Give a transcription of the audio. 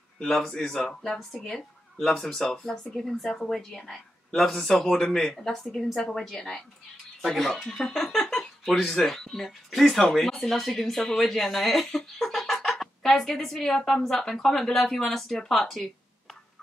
Loves Isa. Loves to give. Loves himself. Loves to give himself a wedgie at night. Loves himself more than me. Loves to give himself a wedgie at night. I give up. What did you say? No. Please tell me. Mohsin loves to give himself a wedgie at night. Guys, give this video a thumbs up and comment below if you want us to do a part 2.